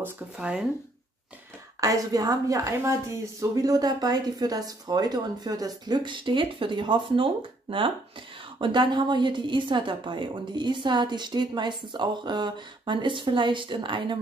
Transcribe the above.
Ausgefallen. Also wir haben hier einmal die Sowilo dabei, die für das Freude und für das Glück steht, für die Hoffnung, ne? Und dann haben wir hier die Isa dabei. Und die Isa, die steht meistens auch, man ist vielleicht in einem